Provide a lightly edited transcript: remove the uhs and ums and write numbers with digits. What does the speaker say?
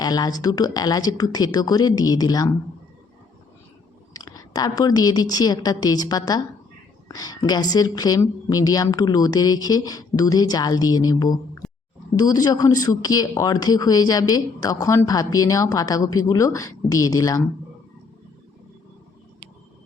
এলাচ, দুটো এলাচ একটু থেতো করে দিয়ে দিলাম। তারপর দিয়ে দিচ্ছি একটা তেজপাতা। গ্যাসের flame medium to লোতে রেখে দুধে জাল দিয়ে নেব। দুধ যখন শুকিয়ে অর্ধেক হয়ে যাবে তখন ভাপিয়ে নেওয়া পাতাকপিগুলো দিয়ে দিলাম।